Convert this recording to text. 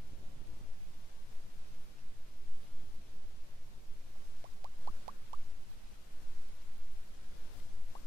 (no speech)